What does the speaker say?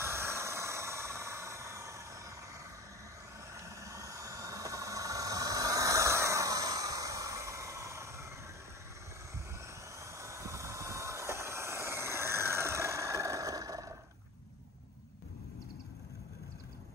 (no speech)